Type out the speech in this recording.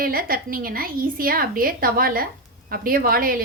இலை தட்டினீங்கன்னா ஈஸியாக அப்படியே தவால அப்படியே வாழை இலையில.